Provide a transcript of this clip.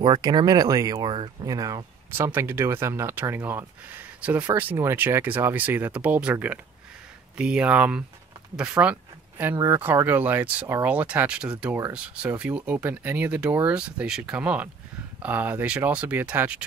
Work intermittently, or, you know, something to do with them not turning on. So the first thing you want to check is obviously that the bulbs are good. The front and rear cargo lights are all attached to the doors. So if you open any of the doors, they should come on. They should also be attached